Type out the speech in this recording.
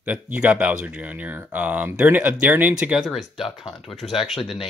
That you got Bowser Jr. Their name together is Duck Hunt, which was actually the name.